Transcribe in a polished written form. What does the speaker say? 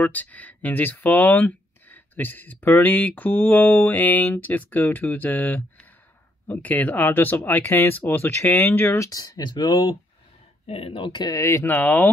In this phone. This is pretty cool. And let's go to the, okay, the others of icons also changed as well. And okay, now.